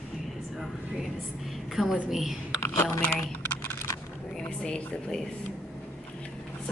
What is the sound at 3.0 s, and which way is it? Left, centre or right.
Typing, left.